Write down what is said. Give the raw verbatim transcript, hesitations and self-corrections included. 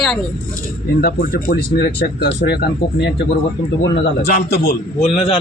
आम्ही. इंदापूरचे पोलीस निरीक्षक सूर्यकांत कोकणे यांच्याबरोबर तुमचं बोलणं झालं? चालतं बोल. बोलणं झालं.